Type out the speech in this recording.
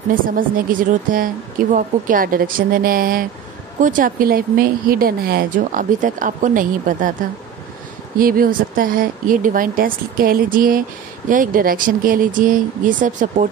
में समझने की ज़रूरत है कि वो आपको क्या डायरेक्शन देने आए हैं। कुछ आपकी लाइफ में हिडन है जो अभी तक आपको नहीं पता था। ये भी हो सकता है, ये डिवाइन टेस्ट कह लीजिए या एक डायरेक्शन कह लीजिए, ये सब सपोर्ट।